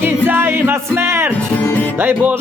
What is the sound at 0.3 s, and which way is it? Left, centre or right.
Music, right.